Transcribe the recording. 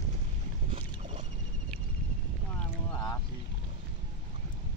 हाँसी।